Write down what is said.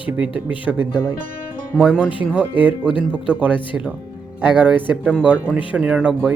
বিশ্ববিদ্যালয় ময়মনসিংহ এর অধীনভুক্ত কলেজ ছিল। 11 সেপ্টেম্বর 1999।